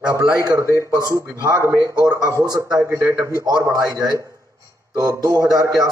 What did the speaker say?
Apply कर दें पशु विभाग में। और अब हो सकता है कि डेट अभी और बढ़ाई जाए, तो 2000 के।